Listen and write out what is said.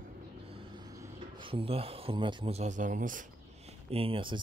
Shunda hurmatli mijozlarimiz, eng asosiy.